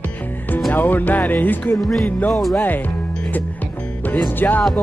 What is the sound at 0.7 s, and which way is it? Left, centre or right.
Speech, left.